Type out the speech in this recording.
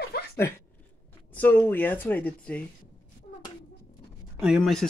So yeah, that's what I did today. I got my sister.